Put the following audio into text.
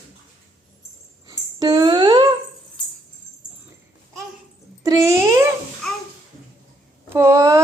2, 3, 4.